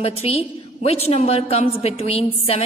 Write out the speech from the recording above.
Number 3, which number comes between 7